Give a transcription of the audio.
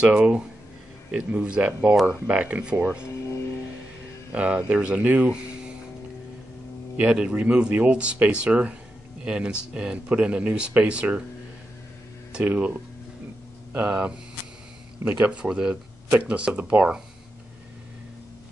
So it moves that bar back and forth. There's a new, you had to remove the old spacer and put in a new spacer to make up for the thickness of the bar.